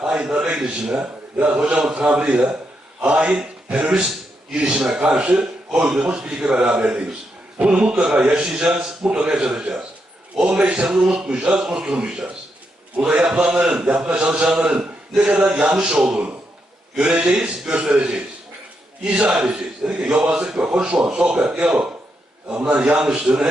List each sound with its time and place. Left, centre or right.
0.0 s a man's voice: centre
0.9 s a man's voice: right